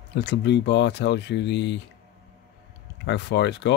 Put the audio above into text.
Little blue bar tells you how far it's got.